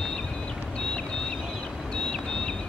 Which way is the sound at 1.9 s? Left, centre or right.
Centre.